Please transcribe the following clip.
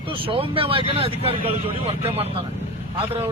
ಸೌಮ್ಯವಾಗಿನ ಅಧಿಕಾರಿಗಳ ಜೋಡಿ ವರ್ತನೆ ಮಾಡ್ತಾರೆ. ಆದ್ರೆ.